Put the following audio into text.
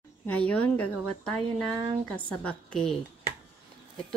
Ngayon, gagawa tayo ng cassava cake. Ito.